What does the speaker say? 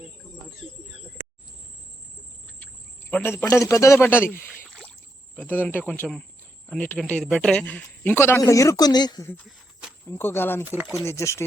పడ్డది పడ్డది, పెద్దదే పడ్డది. పెద్దదంటే కొంచెం అన్నిటికంటే ఇది బెటరే. ఇంకో దాంట్లో ఇరుక్కుంది, ఇంకో గాలానికి ఇరుక్కుంది జస్ట్.